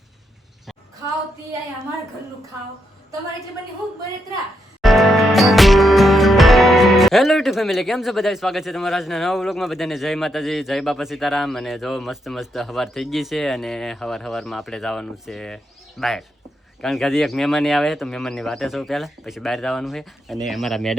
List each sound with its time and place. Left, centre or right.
4.8 s music: centre
16.8 s speech: centre